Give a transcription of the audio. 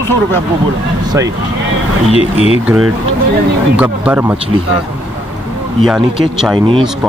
200 रुपये आपको बोला। सही। ये ए ग्रेड गब्बर मछली है, यानी कि चाइनीज़।